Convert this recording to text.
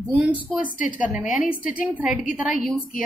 Wounds को stitch करने में, यानी स्टिचिंग थ्रेड की तरह यूज किया।